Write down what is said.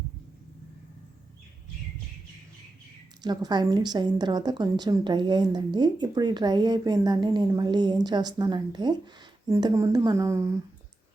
ఒక 5 మినిట్స్ అయిన తర్వాత కొంచెం డ్రై అయిందండి. ఇప్పుడు ఈ డ్రై అయిపోయిన దాన్ని నేను మళ్ళీ ఏం చేస్తున్నానంటే, ఇంతకుముందు మనం